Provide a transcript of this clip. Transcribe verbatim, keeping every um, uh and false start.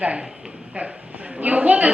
Далі. Так. І угода.